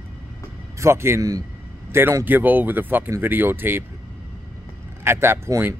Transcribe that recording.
Fucking, they don't give over the fucking videotape at that point.